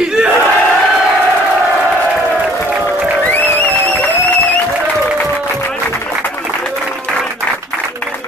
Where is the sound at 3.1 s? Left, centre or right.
Left.